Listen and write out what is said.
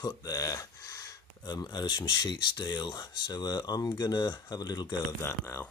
Put there out of some sheet steel. So I'm gonna have a little go of that now.